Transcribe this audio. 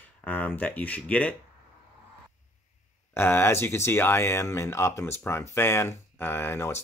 that you should get it. As you can see, I am an Optimus Prime fan. I know it's